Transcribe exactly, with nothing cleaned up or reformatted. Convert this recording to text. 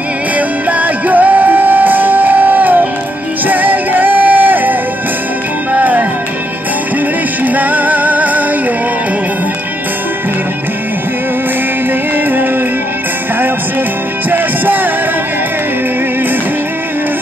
있나요? 제 얘기말 들리시나요? 그렇게 들리는 가엾은 제 사랑을.